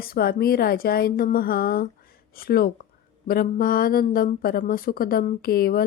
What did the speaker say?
स्वामी राजाय नमः. श्लोक. ब्रह्मानंदं परमसुखदं केवल.